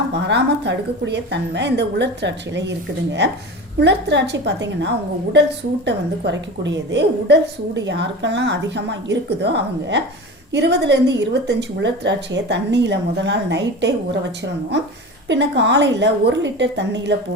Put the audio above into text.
வராமல் தடுக்கக்கூடிய தன்மை இந்த உலர் திராட்சையில் இருக்குதுங்க. உலர் திராட்சை பார்த்திங்கன்னா உங்கள் உடல் சூட்டை வந்து குறைக்கக்கூடியது. உடல் சூடு யாருக்கெல்லாம் அதிகமாக இருக்குதோ அவங்க 20லேருந்து 25 உலர் திராட்சையை தண்ணியில் முதல் நாள் நைட்டே ஊற வச்சிடணும். பின்ன காலையில் 1 லிட்டர் தண்ணியில்.